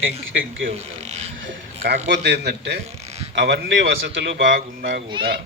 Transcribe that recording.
ఇంకేం ఉండదు. కాకపోతే ఏంటంటే అవన్నీ వసతులు బాగున్నా కూడా.